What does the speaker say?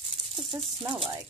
What does this smell like?